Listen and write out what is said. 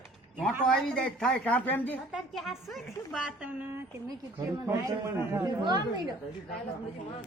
નોટો આવી જાય થાય કાં પ્રેમજી? અત્યારે કે આ શું થયું બા તમને? કે મેં કીધું કે મને રોવા માંડ્યો.